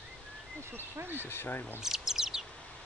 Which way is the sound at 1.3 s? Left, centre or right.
Left.